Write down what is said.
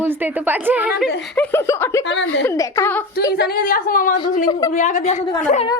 বুঝতেই তো পারছেন। দেখাও। তুই ঈশানিকে দিয়ে আসো মামা, রিয়াকে দিয়ে আসো, তুই কানা।